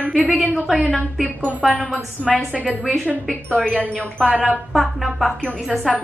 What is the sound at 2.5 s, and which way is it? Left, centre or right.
Speech, right.